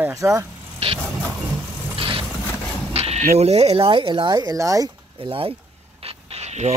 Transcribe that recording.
עשה. מעולה, אליי, אליי, אליי, אליי.